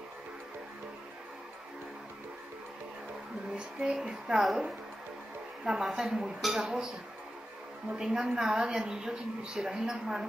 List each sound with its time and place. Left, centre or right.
3.5 s speech: centre
5.7 s a woman's voice: centre
8.0 s a woman's voice: centre